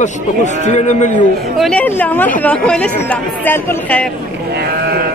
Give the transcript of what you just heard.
60 أنا مليون. ولا لا مرحبا، ولاش لا، تستاهل كل خير.